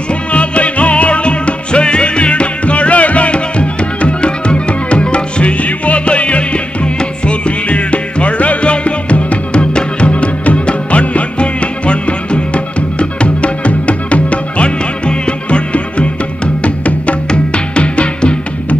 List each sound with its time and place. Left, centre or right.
0.3 s music: left